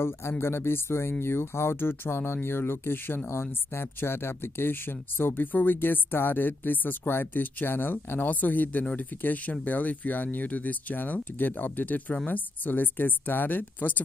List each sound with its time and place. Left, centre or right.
0.0 s speech: left